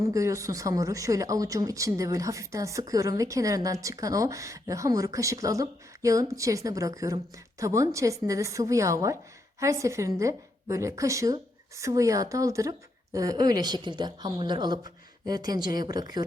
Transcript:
Görüyorsunuz hamuru. Şöyle avucumun içinde böyle hafiften sıkıyorum ve kenarından çıkan o hamuru kaşıkla alıp yağın içerisine bırakıyorum. Tabağın içerisinde de sıvı yağ var. Her seferinde böyle kaşığı sıvı yağ daldırıp öyle şekilde hamurları alıp tencereye bırakıyorum.